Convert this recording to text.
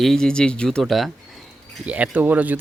এই যে জুতোটা, এত বড় জুতো।